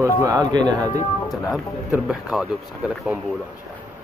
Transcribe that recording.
يا جماعة لقينا هذه تلعب تربح cadeau، بصح قال لك طومبوله.